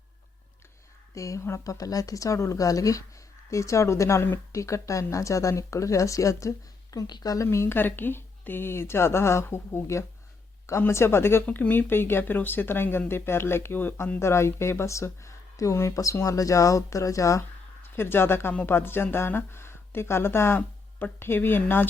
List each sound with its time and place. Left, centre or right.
1.1 s speech: left
6.9 s speech: left
7.4 s speech: left
11.4 s speech: left
14.2 s speech: left
17.8 s speech: left